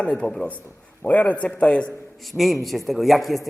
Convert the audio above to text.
Po prostu. Moja recepta jest, śmiejmy się z tego, jak jesteśmy.